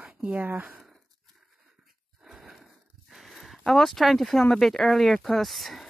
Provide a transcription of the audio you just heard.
Yeah. I was trying to film a bit earlier because